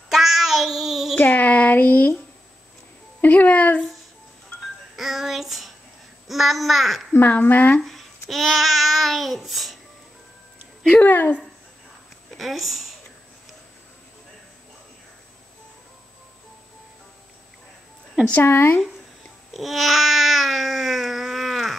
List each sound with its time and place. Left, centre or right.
0.1 s child singing: centre
1.2 s a sound: left
3.2 s speech: left
4.9 s child singing: centre
6.2 s a child's voice: centre
7.1 s speech: left
7.8 s a child's voice: centre
11.0 s speech: left
12.4 s speech: centre
18.4 s speech: left
19.5 s babbling: centre